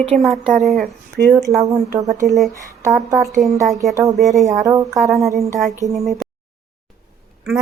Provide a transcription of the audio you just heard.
ಪ್ರೀತಿ ಮಾಡ್ತಾರೆ, pure love ಉಂಟು. But ಇಲ್ಲಿ ಥರ್ಡ್ ಪಾರ್ಟಿಯಿಂದಾಗಿ ಅಥವಾ ಬೇರೆ ಯಾರೋ ಕಾರಣದಿಂದಾಗಿ ನಿಮಗೆ.